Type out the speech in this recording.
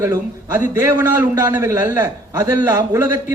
அது தேவனால் உண்டானவைகள் அல்ல, அதெல்லாம் உலகத்தின்.